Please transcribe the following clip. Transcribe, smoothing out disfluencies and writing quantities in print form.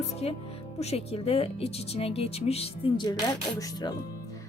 Ki bu şekilde iç içine geçmiş zincirler oluşturalım.